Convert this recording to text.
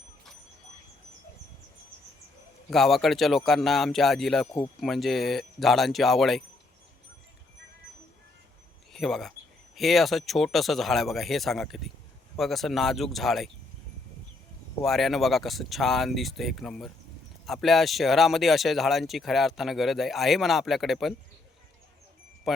गावाकडच्या लोकांना, आमच्या आजीला खूप म्हणजे झाडांची आवड आहे. हे बघा, हे असं छोटंसं झाड आहे बघा. हे सांगा किती बघा कसं नाजूक झाड आहे. वाऱ्यानं बघा कसं छान दिसतं, एक नंबर. आपल्या शहरामध्ये अशा झाडांची खऱ्या अर्थानं गरज आहे. आहे म्हणा आपल्याकडे पण.